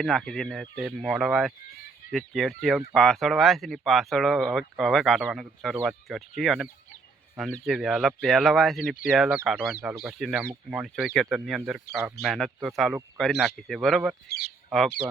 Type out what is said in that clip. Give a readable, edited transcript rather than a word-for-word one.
નાખી છે ને તે મોડા વાય જે ચેડથી હવે પાછળ વાય છે ને, પાછળ હવે કાઢવાની શરૂઆત કરશે અને જે વહેલા પહેલાં વાય છે ને, પહેલાં કાઢવાની ચાલુ કરશે. ને અમુક માણસો ખેતરની અંદર મહેનત તો ચાલુ કરી નાખી છે, બરાબર. હવે.